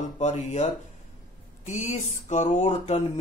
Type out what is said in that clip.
Per year 30 crore ton.